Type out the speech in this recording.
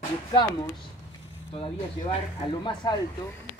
Buscamos todavía llevar a lo más alto.